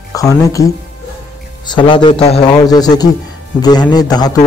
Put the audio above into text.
खाने की सलाह देता है। और जैसे कि गहने धातु।